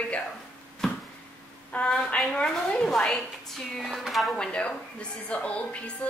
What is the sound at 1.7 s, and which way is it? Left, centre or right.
A woman's voice, centre.